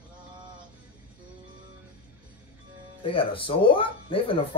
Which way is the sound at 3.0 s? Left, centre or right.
Centre.